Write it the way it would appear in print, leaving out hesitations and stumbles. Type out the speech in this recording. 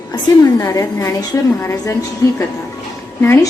असे म्हणणाऱ्या ज्ञानेश्वर महाराजांची ही कथा. ज्ञानेश्वर.